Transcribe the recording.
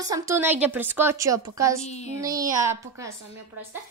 Sam tu negdje preskočio, Nije. Nije, pokazao sam je, oprostite.